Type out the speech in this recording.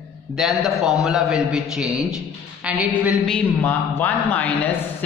Then the formula will be changed and it will be 1 minus.